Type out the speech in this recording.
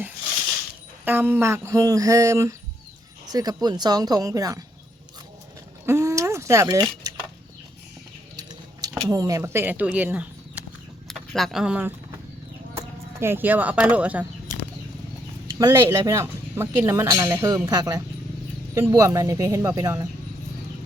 ตำบักหุ่งเฮิม ซื้อกระปุ่นซองทงพี่น้อง แซ่บเลย หุ่งแม่บักเตะในตู้เย็นค่ะ หลักเอามา ยายเคี้ยวว่าเอาไปโลดซะ มันเละเลยพี่น้องมากินแล้วมันอันนั้นเลยเฮิมคักเลย จนบวมเลยนี่พี่เห็นบอกพี่น้องนะ